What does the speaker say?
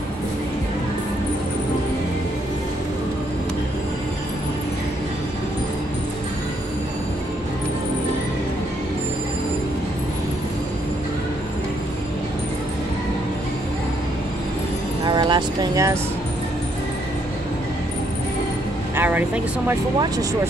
Alright, last spin, guys. Alrighty, thank you so much for watching Short.